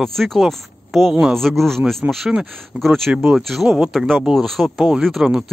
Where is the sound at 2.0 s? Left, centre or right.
Right.